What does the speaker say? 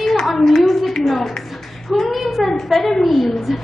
On music notes. Who needs amphetamines?